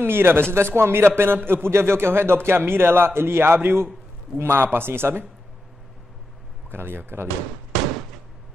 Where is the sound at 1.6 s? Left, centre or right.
Right.